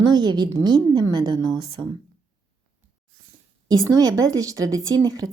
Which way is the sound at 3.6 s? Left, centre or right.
Centre.